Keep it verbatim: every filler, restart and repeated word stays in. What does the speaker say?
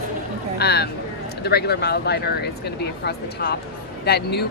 Okay. Um, the regular Mildliner is gonna be across the top. That new